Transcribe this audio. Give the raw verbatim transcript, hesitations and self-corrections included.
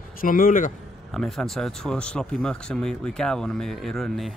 Svona möguleika? Að mér fannst það eru tvö sloppy mörk sem við, við gaf honum í, í rauninni.